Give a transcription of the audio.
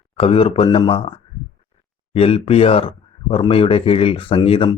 Kaviyoor Ponnamma LPR വർമ്മയുടെ കീഴിൽ സംഗീതം.